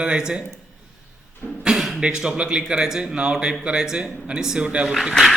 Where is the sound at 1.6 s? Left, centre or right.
Centre.